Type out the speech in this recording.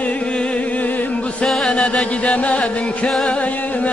Bu sene de gidemedim köyüme.